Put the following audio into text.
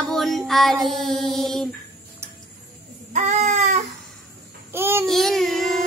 Alim.